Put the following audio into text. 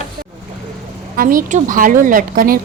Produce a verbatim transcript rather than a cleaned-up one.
আমি একটু ভালো লটকনের।